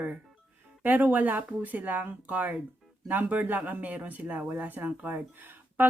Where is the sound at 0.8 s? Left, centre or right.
Right.